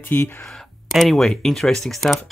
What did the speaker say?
Anyway, interesting stuff.